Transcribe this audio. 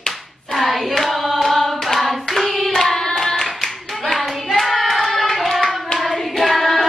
Sa'yo pagsilang, maligaya, maligaya.